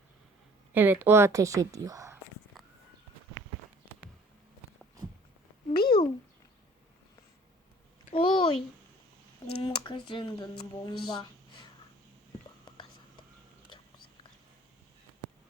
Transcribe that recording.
Evet, o ateş ediyor. Biu. Oy. Bomba kazandın bomba. Bomba kazandım. Çok güzel.